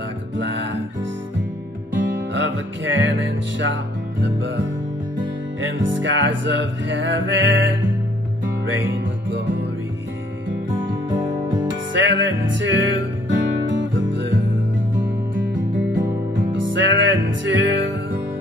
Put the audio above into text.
Like a blast of a cannon shot above, in the skies of heaven, rain with glory, sailing to the blue, sailing to.